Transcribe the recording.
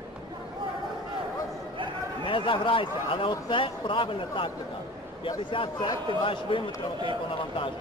Не заграйся, але оце правильна тактика. 50 сек ти маєш витримати по навантаженню.